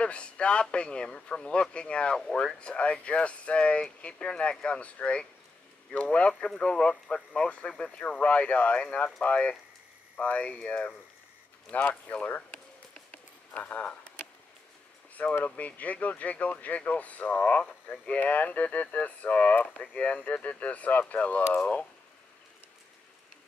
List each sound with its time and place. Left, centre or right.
0.0 s speech: left
6.4 s speech: centre; by 8.7 s left
8.7 s speech: centre
13.1 s a sound: left
15.4 s speech: left